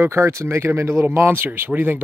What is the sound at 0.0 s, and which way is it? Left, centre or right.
Speech, right.